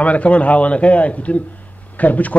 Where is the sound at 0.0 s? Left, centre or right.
Left.